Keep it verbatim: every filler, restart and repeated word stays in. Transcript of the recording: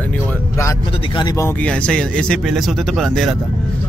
रात में तो दिखा नहीं पाऊँ कि ऐसे ही ऐसे ही पैलेस होते थे, पर अंधेरा था।